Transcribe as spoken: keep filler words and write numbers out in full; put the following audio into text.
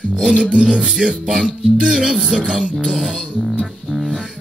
Он был у всех пантеров за контакт.